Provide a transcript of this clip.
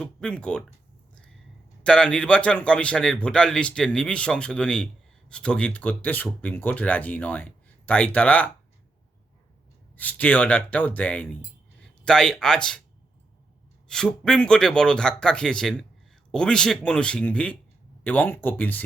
Supreme court তারা নির্বাচন কমিশনের ভোটার লিস্টের নিবিড় সংশোধনী স্থগিত করতে সুপ্রিম কোর্ট রাজি নয়, তাই তারা স্টে অর্ডারটাও দেয়নি। তাই আজ সুপ্রিম কোর্টে বড় ধাক্কা খেয়েছেন অভিষেক মনু সিংভি এবং কপিল।